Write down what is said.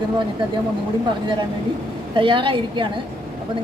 എന്ന് പറഞ്ഞിട്ട് അദ്ദേഹം ഒന്നും കൂടി പറഞ്ഞു തരാൻ വേണ്ടി തയ്യാറായിരിക്കുകയാണ്. അപ്പോൾ.